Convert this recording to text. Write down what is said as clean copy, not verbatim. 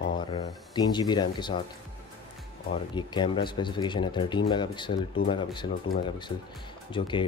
और 3 GB RAM के साथ। और ये कैमरा स्पेसिफिकेशन है 13 मेगापिक्सल, 2 मेगापिक्सल और 2 मेगापिक्सल, जो कि।